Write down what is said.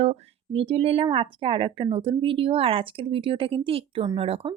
নিয়ে চলে এলাম আজকে আরও একটা নতুন ভিডিও। আর আজকের ভিডিওটা কিন্তু একটু অন্যরকম।